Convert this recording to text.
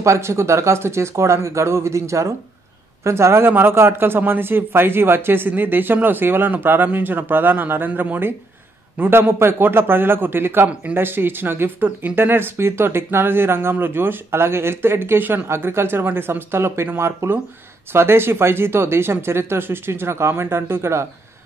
పరీక్షకు దరఖాస్తు చేసుకోవడానికి గడువు విధించారు. ఫ్రెండ్స్, అలాగే మరొక ఆర్టికల్ సంబంధించి 5G వచ్చేసింది. దేశంలో సేవలను ప్రారంభించిన ప్రధాని నరేంద్ర మోడీ. 130 కోట్ల ప్రజలకు టెలికాం ఇండస్ట్రీ ఇచ్చిన గిఫ్ట్. ఇంటర్నెట్ స్పీడ్తో టెక్నాలజీ రంగంలో జోష్. అలాగే health, education, agriculture వంటి సంస్థల్లో పెను మార్పులు. స్వదేశీ 5Gతో దేశం చరిత్ర సృష్టించిన కామెంట్ అంటూ ఇక్కడ.